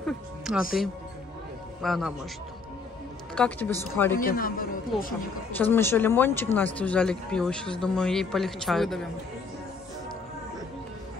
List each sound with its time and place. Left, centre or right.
0.0 s music: centre
1.8 s speech: centre
3.3 s speech: centre
4.2 s a man's voice: left
5.5 s speech: centre